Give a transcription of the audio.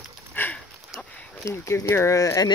You give your an